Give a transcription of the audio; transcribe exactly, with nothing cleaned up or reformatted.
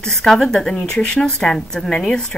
Discovered that the nutritional standards of many Australians.